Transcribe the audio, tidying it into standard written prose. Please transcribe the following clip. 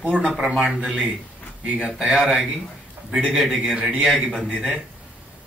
ಪೂರ್ಣ ಪ್ರಮಾಣದಲ್ಲಿ ಈಗ ತಯಾರಾಗಿ ಬಿಡುಗಡೆಗೆ ರೆಡಿಯಾಗಿ ಬಂದಿದೆ.